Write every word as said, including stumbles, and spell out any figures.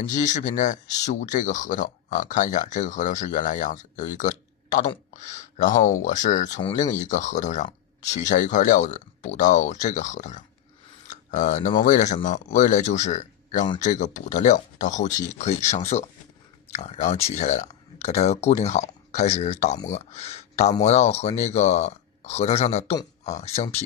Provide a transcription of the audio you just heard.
本期视频呢，修这个核桃啊，看一下这个核桃是原来样子，有一个大洞，然后我是从另一个核桃上取下一块料子补到这个核桃上，呃，那么为了什么？为了就是让这个补的料到后期可以上色啊，然后取下来了，给它固定好，开始打磨，打磨到和那个核桃上的洞啊相匹。